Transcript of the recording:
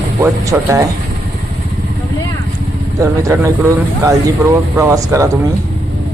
खूपच छोटा आहे. तर मित्रांनो, इकडून काळजीपूर्वक प्रवास करा तुम्ही.